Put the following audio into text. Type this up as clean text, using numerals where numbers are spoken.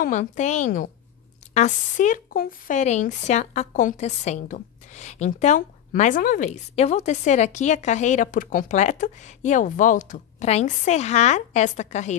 Mantenho a circunferência acontecendo. Então, mais uma vez, eu vou tecer aqui a carreira por completo e eu volto para encerrar esta carreira.